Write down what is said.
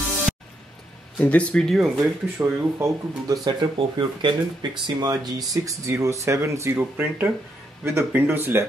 In this video, I'm going to show you how to do the setup of your Canon Pixma G6070 printer with the Windows 11.